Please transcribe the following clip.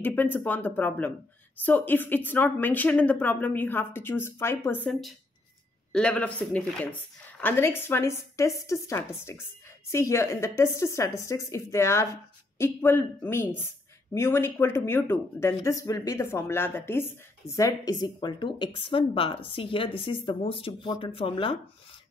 Depends upon the problem. So if it's not mentioned in the problem, you have to choose 5% level of significance. And the next one is test statistics. See here in the test statistics, if they are equal means mu1 equal to mu2, then this will be the formula, that is Z is equal to x1 bar. See here, this is the most important formula.